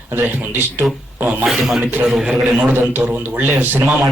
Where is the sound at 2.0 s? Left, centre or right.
Centre.